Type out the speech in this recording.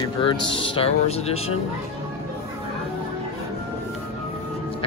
Birds Star Wars Edition.